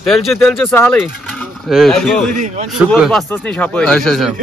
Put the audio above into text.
تیٚلہِ چھُ سہلٕے۔ ہے، شُکُر۔ شُکُر۔ وۄستَس نِش ہُپٲرۍ۔ اچھا، اچھا۔